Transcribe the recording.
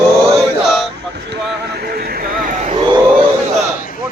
పక్షివాహన Govinda.